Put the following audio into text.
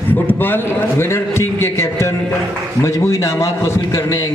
Football winner team के captain मजमूई इनामात वसूल करने।